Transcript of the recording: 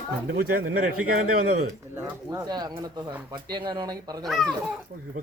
എന്ത് പൂച്ച നിന്നെ രക്ഷിക്കാനല്ലേ വന്നത്? പൂച്ച അങ്ങനത്തെ സാധനം. പട്ടി എങ്ങാനും ആണെങ്കിൽ പറഞ്ഞ മനസ്സിലാവും.